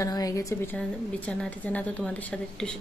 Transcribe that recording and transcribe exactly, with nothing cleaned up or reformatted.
হয়ে গেছে বিছানা বিছানা টিছানা, তো তোমাদের সাথে একটু।